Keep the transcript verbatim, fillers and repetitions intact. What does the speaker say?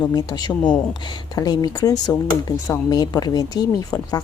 โลเมตรต่อชั่วโมง ทะเลมีคลื่นสูง หนึ่งถึงสอง เมตร บริเวณที่มีฝนฟ้า